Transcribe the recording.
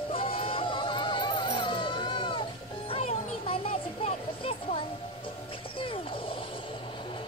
I don't need my magic bag for this one.